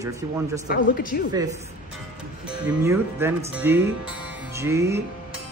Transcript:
If you want just a Oh, look at you. Fifth, you mute, then it's D, G.